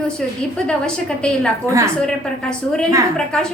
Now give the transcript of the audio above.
ದೀಪದ ಅವಶ್ಯಕತೆ ಇಲ್ಲ. ಕೋಟಿ ಸೂರ್ಯ ಪ್ರಕಾಶ, ಸೂರ್ಯನಿಗೂ ಪ್ರಕಾಶ.